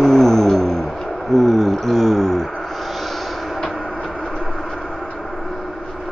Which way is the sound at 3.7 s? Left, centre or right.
Left.